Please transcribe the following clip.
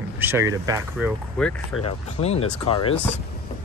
Show you the back real quick, show you how clean this car is.